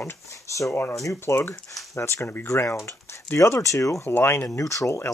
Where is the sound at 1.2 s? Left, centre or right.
Left.